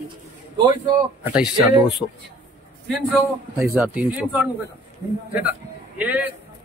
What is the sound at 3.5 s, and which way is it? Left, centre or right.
Speech, centre.